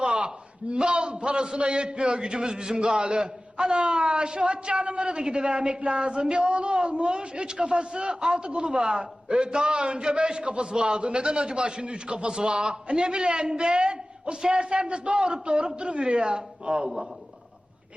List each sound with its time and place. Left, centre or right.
0.0 s a sound: right
0.7 s a man's voice: right
2.7 s a man's voice: right